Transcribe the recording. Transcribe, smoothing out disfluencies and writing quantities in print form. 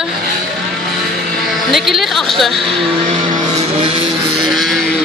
Nicky ligt achtste.